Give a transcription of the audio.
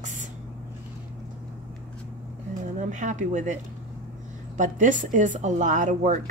And I'm happy with it. But this is a lot of work,